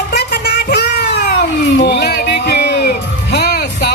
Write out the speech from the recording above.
รัตนาธรรม และนี่คือ 5 สาว